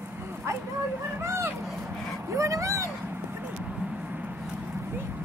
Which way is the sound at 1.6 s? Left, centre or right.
Centre.